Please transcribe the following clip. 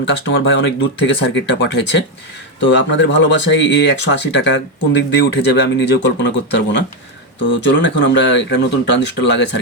Customer ভাই অনেক দূর থেকে সার্কিটটা পাঠাইছে, তো আপনাদের ভালোবাসায় এই 180 টাকা কোন দিক দিয়ে উঠে যাবে আমি নিজেও কল্পনা করতে পারবো না। তো চলুন এখন আমরা একটা নতুন ট্রানজিস্টর লাগাই।